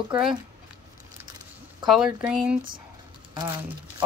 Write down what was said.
Okra, collard greens,